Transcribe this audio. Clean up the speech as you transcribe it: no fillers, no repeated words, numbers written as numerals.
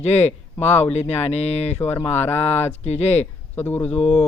जय. माऊली ज्ञानेश्वर महाराज की जय. सद्गुरु.